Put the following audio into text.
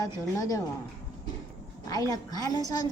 ఉన్నదేమో ఆయన కాల.